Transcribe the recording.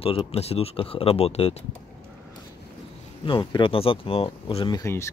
Тоже на сидушках работает. Ну, вперед-назад, но уже механически.